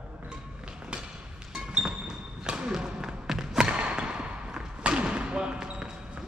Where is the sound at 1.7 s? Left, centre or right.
Centre.